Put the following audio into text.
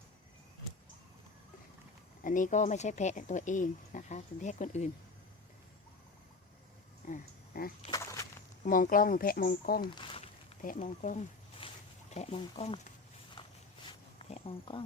อันนี้ก็ไม่ใช่แพะตัวเองนะคะเป็นแพะคนอื่น นะ มองกล้อง แพะมองกล้อง แพะมองกล้อง แพะมองกล้อง แพะมองกล้อง